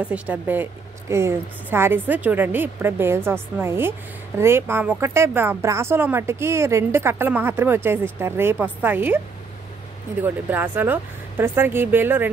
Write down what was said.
Sister saris చూడండి, ఇప్పుడే bales వస్తున్నాయి. రేపు ఒకటే బ్రాసోలో మట్టుకి 2 కట్టలు మాత్రమే వచ్చాయి సిస్టర్, రేపు వస్తాయి. ఇదిగోండి బ్రాసోలో ప్రస్తుతానికి ఈ బేల్లో 2.